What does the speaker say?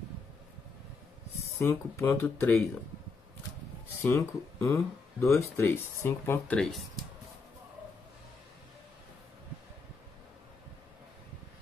5.3, 5, 1, 2, 3, 5.3.